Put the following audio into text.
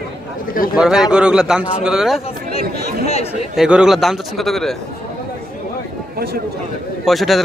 বড় ভাই, এই গরুগুলোর দাম চাচ্ছেন কত করে? এই গরুগুলোর দাম চাচ্ছেন কত করে? 65,000।